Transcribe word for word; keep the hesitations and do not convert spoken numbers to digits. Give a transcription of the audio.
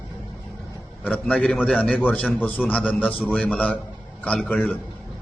रत्नागिरीमध्ये अनेक वर्षांपासून हा धंदा सुरू आहे, मला काल कळलं.